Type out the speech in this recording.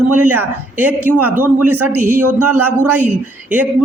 जन्मलेल्या एक किंवा दोन मुलीसाठी ही योजना लागू राहील. एक.